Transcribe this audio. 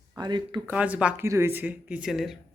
আর একটু কাজ বাকি রয়েছে কিচেনের।